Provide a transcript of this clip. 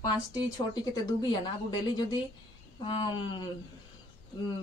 5ଟି 6ଟି kete dubiyana, abu daily jodi.